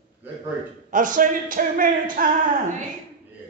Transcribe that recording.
Good preaching. I've seen it too many times. Yeah.